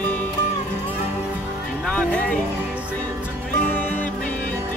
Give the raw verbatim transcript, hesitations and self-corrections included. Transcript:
Do not hasten to bid me.